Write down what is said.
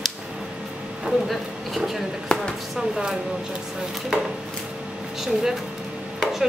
Bunu da iki kere de kızartırsam daha iyi olacak sanki. Şimdi şöyle.